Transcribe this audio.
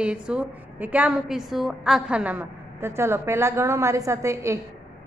લઈશું, એ ક્યાં મૂકીશું? આ ખાનામાં. તો ચલો, પહેલાં ગણો મારી સાથે. એક.